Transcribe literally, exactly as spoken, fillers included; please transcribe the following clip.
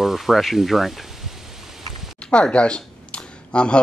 A refreshing drink. All right, guys, I'm home.